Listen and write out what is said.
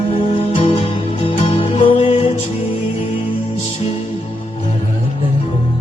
너의 진실 알아내고.